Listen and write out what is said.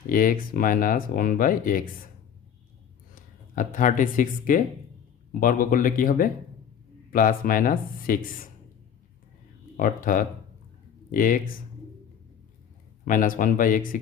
X minus one by x। আর 36কে বর্গ করলে কি হবে? Plus minus six, অর্থাৎ x minus one by x।